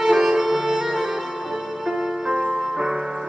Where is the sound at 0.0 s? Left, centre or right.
Centre.